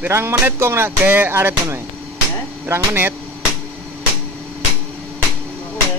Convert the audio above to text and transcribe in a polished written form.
Pirang menit kok nak gawe arit ngono? Heh? Pirang menit?